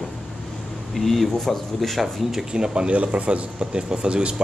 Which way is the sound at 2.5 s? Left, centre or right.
Right.